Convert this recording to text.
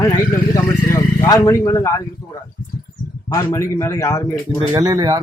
நைட்டில் வந்து கம்பல்சரியாக வந்து 6 மணிக்கு மேலே யாரும் இருக்கக்கூடாது. 6 மணிக்கு மேலே யாருமே இருக்க இந்த எல்லையில யார்?